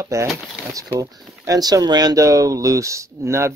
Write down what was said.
Bag, that's cool. And some rando loose, not